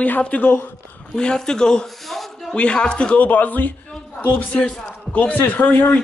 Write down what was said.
We have to go. We have to go. We have to go, Bosley. Go upstairs. Go upstairs. Hurry, hurry.